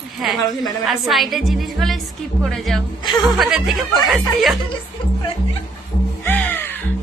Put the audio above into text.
হ্যাঁ, আর সাইডের জিনিসগুলো স্কিপ করে যাও, আমাদের দিকে ফোকাস দিও।